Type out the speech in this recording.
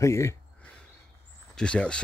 Here, just outside.